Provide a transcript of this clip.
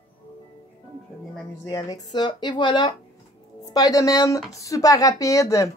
Je viens m'amuser avec ça. Et voilà! Spider-Man, super rapide.